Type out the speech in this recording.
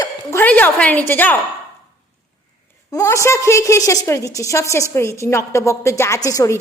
ঘরে যাও, ফ্যানের নিচে যাও। মশা খেয়ে খেয়ে শেষ করে দিচ্ছি, সব শেষ করে দিচ্ছি, নক্ত বক্ত যা আছে শরীর।